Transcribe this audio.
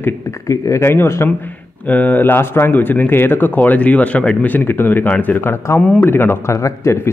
കഴിഞ്ഞ വർഷം last rank വെച്ചിട്ട് നിങ്ങൾക്ക് ഏതൊക്കെ കോളേജിൽ ഈ വർഷം അഡ്മിഷൻ കിട്ടുന്നവർ കാണിച്ചു തരും. കാരണം കംപ്ലീറ്റ് കണ്ടോ, കറക്റ്റായിട്ട്.